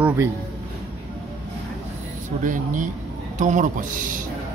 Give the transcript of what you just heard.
ロビー、それにトウモロコシ。